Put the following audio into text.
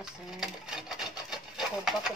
Ase. Kopak.